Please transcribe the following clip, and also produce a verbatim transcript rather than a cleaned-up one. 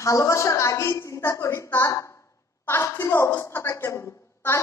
ভালোবাসার আগেই চিন্তা করি তার পার্থিব অবস্থাটা কেমন, তার।